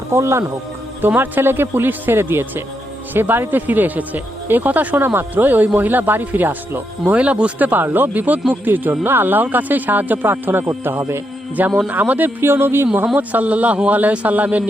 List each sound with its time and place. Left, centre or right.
0.1 s speech: right
1.0 s speech: right
7.0 s a man's voice: right
7.7 s speech: right
11.9 s a man's voice: right
12.4 s speech: right
13.1 s a man's voice: right